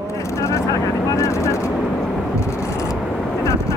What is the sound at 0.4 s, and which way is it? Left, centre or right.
Speech, left.